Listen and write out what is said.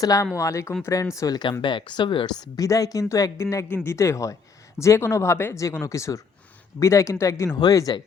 আসসালামু আলাইকুম friends, welcome back. So viewers, বিদায় কিন্তু একদিন না একদিন দিতেই হয়, যে কোনোভাবে যে কোনো কিছুর বিদায় কিন্তু একদিন হয়ে যায়।